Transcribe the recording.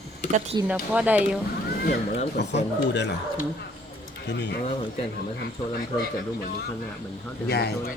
กฐินน่ะพอได้อยู่ อย่างหมอลำขอนแก่น เขาครอบครูด้วยเหรอ ที่นี่ หมอลำขอนแก่นหันมาทำโชว์ลำเพลินจะดูเหมือนมีคณะเหมือนเขาจะ ยาย โชว์ลำ